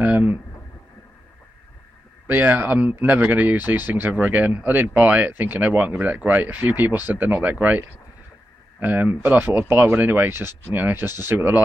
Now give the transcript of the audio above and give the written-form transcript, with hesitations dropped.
But yeah, I'm never going to use these things ever again. I did buy it thinking they weren't going to be that great. A few people said they're not that great. But I thought I'd buy one anyway, just to see what they're like.